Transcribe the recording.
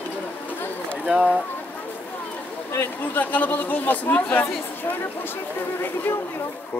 Evet, burada kalabalık olmasın lütfen. Şöyle poşetle verebiliyor muyum?